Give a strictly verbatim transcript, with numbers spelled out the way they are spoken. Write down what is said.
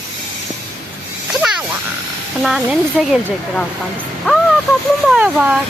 Kınale. Anneannen bize gelecek birazdan. Aa, kaplumbağaya bak.